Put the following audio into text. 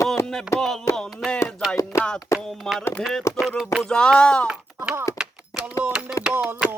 বলনে যায় না তোমার ভেতর বোঝা। চলনে বলো।